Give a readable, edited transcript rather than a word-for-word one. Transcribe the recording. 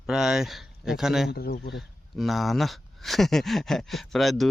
প্রায় এখানে না না প্রায় 2।